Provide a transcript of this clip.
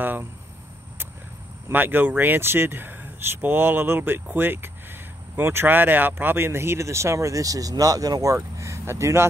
Might go rancid, spoil a little bit quick. We're going to try it out. Probably in the heat of the summer, this is not going to work. I do not